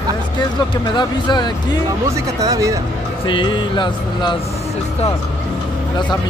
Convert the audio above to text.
Es que es lo que me da vida aquí. La música te da vida. Sí, las